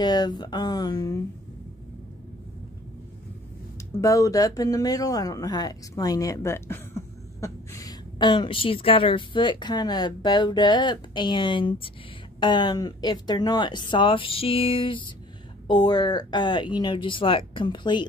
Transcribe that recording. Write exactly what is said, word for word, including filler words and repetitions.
Of um bowed up in the middle. I don't know how to explain it, but um she's got her foot kind of bowed up, and um if they're not soft shoes or uh you know, just like complete.